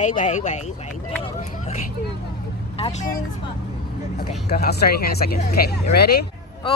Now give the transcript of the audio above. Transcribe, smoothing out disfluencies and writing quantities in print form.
Wait, wait, wait, wait, wait. Okay. Actually, okay, go. I'll start it here in a second. Okay, you ready?